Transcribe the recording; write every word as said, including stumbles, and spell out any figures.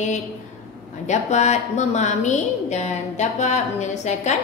Dapat memahami dan dapat menyelesaikan.